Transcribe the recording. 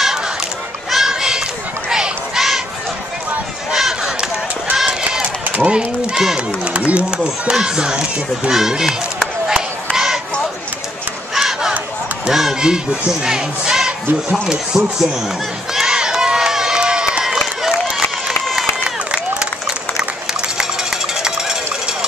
Oh, Friday, we have a face mask on the field. That'll move the chains. Be a Comets first down.